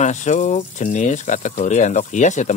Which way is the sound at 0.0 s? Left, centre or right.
Left.